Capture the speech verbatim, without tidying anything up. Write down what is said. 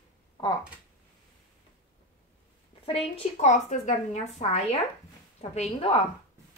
Ó. Frente e costas da minha saia, tá vendo, ó?